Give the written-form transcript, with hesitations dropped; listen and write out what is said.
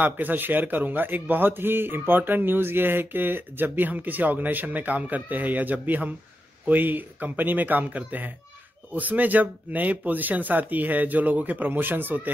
आपके साथ शेयर करूंगा। एक बहुत ही इम्पॉर्टेंट न्यूज़ ये है कि जब भी हम किसी ऑर्गेनाइजेशन में काम करते हैं या जब भी हम कोई कंपनी में काम करते हैं, तो उसमें जब नए पोजीशंस आती है, जो लोगों के प्रमोशंस होते।